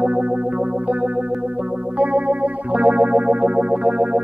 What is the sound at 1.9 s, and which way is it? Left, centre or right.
Music, right.